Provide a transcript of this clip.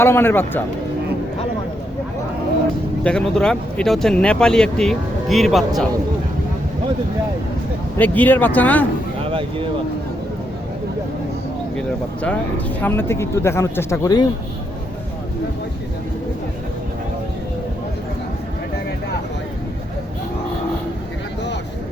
ভালো মানের বাচ্চা। দেখেন বন্ধুরা, এটা হচ্ছে নেপালি একটি গির বাচ্চা। এটা গিরের বাচ্চা না? গিরের বাচ্চা। সামনে থেকে একটু দেখানোর চেষ্টা করি।